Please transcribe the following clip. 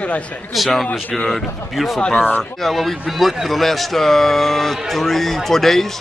Sound was good. Beautiful bar. Yeah, well, we've been working for the last 3-4 days.